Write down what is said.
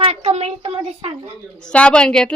Comment मध्ये सांगा. साबण घेतला.